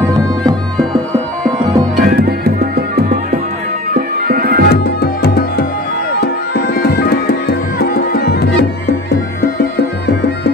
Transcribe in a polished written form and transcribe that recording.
(no speech)